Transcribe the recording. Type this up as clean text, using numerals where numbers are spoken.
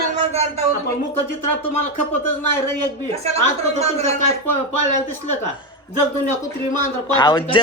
मांजर आणता हो आपण मुख चित्रात तुम्हाला खपतच नाही रे एक बी. आज कशाला कुत्रं मांजर तुमचं काय पाळल्याला दिसलं का? जग दुनिया कुत्री मांजर अहो. पाळते.